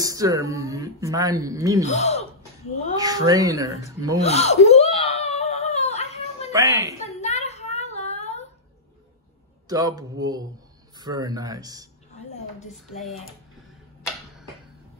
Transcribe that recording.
Mr. Mimi. Whoa. Trainer Moon. Whoa! I have one Bang. But not a holo. Dubwool. Very nice. Holo display it.